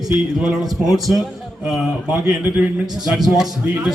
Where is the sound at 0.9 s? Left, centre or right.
Centre.